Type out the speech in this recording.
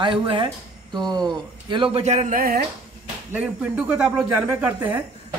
आए हुए हैं। तो ये लोग बेचारे नए हैं, लेकिन पिंटू को तो आप लोग जानबे करते हैं।